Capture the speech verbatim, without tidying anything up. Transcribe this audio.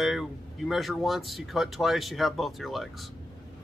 You measure once, you cut twice, you have both your legs.